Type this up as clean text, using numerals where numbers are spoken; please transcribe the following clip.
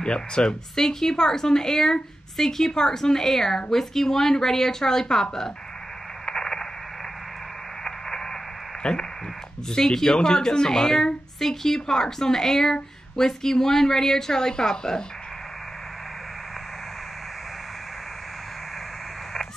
Yep. So CQ Parks on the air. CQ Parks on the air. Whiskey 1, Radio Charlie Papa. Okay. Just keep going till you get CQ Parks on the somebody. air. CQ Parks on the air. Whiskey 1, Radio Charlie Papa.